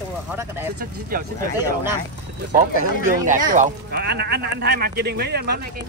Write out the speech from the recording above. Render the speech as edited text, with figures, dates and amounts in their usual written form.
Họ rất là đẹp. Xích vô, xích vô. Bốn cây hướng dương đẹp chứ bộ. Rồi anh thay mặt chị Điền Lý anh Minh.